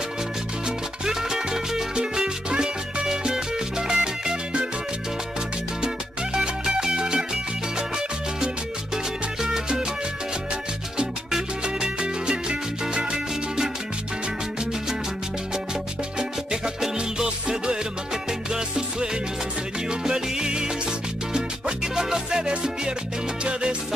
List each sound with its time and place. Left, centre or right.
0.7 s salsa music: centre
3.1 s music: centre
6.3 s music: centre
8.9 s salsa music: centre
11.6 s salsa music: right
12.9 s music: right
16.2 s music: centre
23.4 s music: right